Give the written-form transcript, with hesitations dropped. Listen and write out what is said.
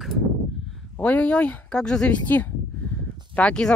Ой-ой-ой, как же завести? Так и